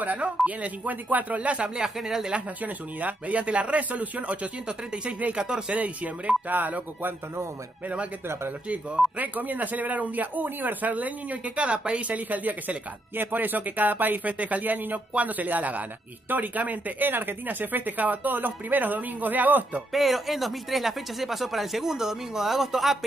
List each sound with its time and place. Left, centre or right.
0.0 s a man's voice: right
1.8 s speech: centre
2.3 s speech: right
5.8 s a man's voice: right
9.2 s a man's voice: right
19.9 s speech: centre